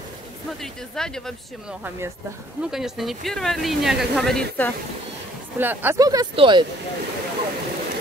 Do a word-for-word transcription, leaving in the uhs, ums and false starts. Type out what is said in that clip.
Смотрите, сзади вообще много места. Ну, конечно, не первая линия, как говорится. А сколько стоит?